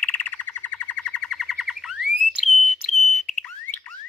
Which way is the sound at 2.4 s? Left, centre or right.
Centre.